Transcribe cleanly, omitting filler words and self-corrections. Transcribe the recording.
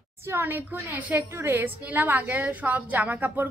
অনেকক্ষণ এসে একটু রেস্ট নিলাম, আগে সব জামা কাপড়।